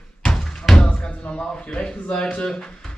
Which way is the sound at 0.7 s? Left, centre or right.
Left.